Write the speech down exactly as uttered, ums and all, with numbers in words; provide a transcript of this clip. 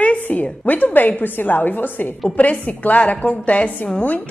Conhecia. Muito bem, por sinal, e você? O Preciclar acontece muitas